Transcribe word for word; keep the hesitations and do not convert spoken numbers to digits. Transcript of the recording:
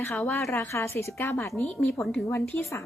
นะคะว่าราคา สี่สิบเก้า บาทนี้มีผลถึงวันที่